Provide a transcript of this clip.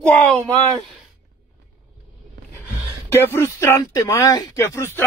Wow, mae. Qué frustrante, mae. Qué frustrante.